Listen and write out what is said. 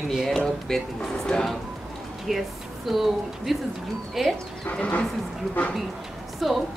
Ni Enoch, Beth ni sister yangu. Yes, so this is group A and this is group B. So